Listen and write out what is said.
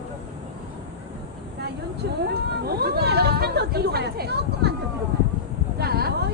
자, 연출. 조금만 더 뒤로 가요. 조금만 더 뒤로 가요. 자.